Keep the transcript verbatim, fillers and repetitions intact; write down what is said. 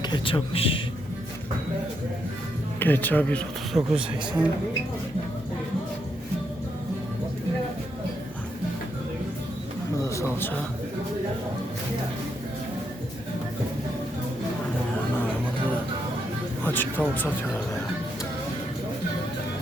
Ketçapmış. Ketçap yüz otuz dokuz seksen. Bu da salça. Yani burada açık tavuk satıyorlar ya.